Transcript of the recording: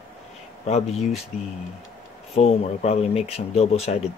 Probably use the foam, or I'll probably make some double-sided